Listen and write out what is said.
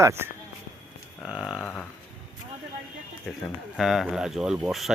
গাছ এখানে, হ্যাঁ, খোলা জল, বর্ষা।